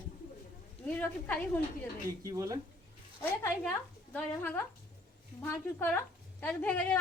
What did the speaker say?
মীর রকিব খালি হুমকি দেবে। কি কি বলে? ওই খালি যাও, দরজা ভাঙো, ভাঙচুর করো, তাহলে ভেঙে।